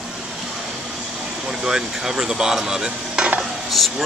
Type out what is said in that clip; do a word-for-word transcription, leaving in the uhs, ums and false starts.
I want to go ahead and cover the bottom of it. Swirl.